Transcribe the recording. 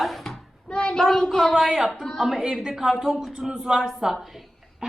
Böyle Ben mukavvayı yaptım ama evde karton kutunuz varsa.